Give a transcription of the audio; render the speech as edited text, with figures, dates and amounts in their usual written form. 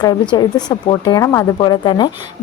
ചെയ്ത് സപ്പോർട്ട് ചെയ്യണം. അതുപോലെ തന്നെ.